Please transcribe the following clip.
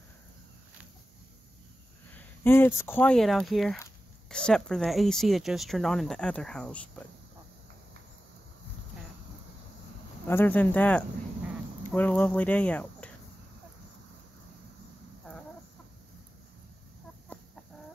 And it's quiet out here, except for the AC that just turned on in the other house, but other than that, what a lovely day out.